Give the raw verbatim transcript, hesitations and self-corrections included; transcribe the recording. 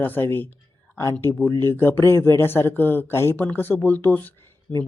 असावी. आंटी बोलली, गपरे वेड्यासारखं काही पण कसं बोलतोस? मी.